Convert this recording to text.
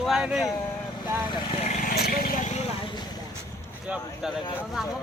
જોવાય નહીં. ક્યાં પૂછતા હતા કે?